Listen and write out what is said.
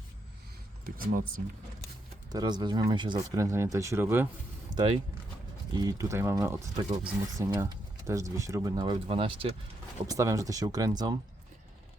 Tych wzmocnień. Teraz weźmiemy się za odkręcenie tej śruby, tej. I tutaj mamy od tego wzmocnienia też dwie śruby na łeb 12. Obstawiam, że te się ukręcą.